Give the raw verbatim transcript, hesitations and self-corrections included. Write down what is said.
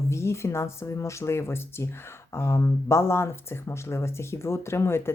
Нові фінансові можливості, баланс в цих можливостях, і ви отримуєте.